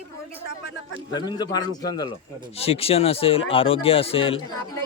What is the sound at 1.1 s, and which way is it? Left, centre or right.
A man's voice, centre.